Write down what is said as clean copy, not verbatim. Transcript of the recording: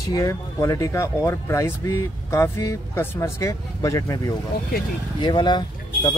है क्वालिटी का और प्राइस भी काफ़ी कस्टमर्स के बजट में भी होगा। ओके जी। ये वाला डबल।